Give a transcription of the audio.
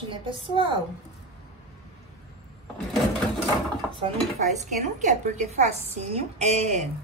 Né, pessoal? Só não faz quem não quer, porque facinho é.